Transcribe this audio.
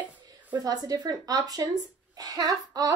With lots of different options. Half off.